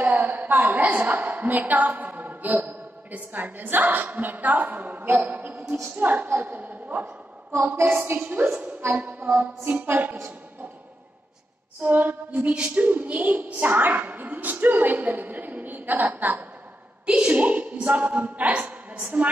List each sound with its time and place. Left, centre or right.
0.0 s a woman's voice: right
7.5 s a woman's voice: right
7.9 s a woman's voice: right
11.8 s a woman's voice: right
17.0 s a woman's voice: centre